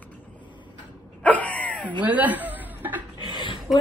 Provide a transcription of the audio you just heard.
What?